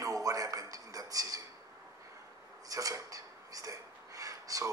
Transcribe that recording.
Know what happened in that season. It's a fact. It's there. So.